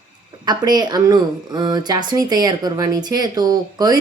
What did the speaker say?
આપણે આમનું ચાસણી તૈયાર કરવાની છે. તો કઈ